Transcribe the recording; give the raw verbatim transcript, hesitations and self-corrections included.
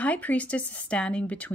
High Priestess is standing between